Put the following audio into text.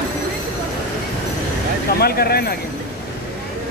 कमाल कर रहा है ना आगे।